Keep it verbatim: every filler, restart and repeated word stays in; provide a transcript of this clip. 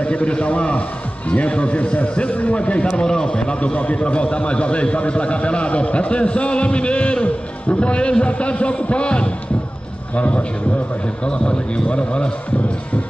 Equipe de Tauá, quinhentos e sessenta e um aqui em Mourão. Pelado do Coquinho para voltar mais uma vez, sobe pra cá, Pelado. Atenção, lá Mineiro, o banheiro já tá desocupado. Bora, parceiro, bora, parceiro, calma, parceiro, bora, bora.